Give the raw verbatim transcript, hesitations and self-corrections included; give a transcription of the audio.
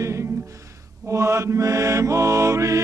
What memories.